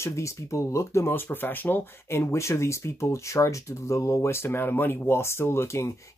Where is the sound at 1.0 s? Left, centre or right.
Left.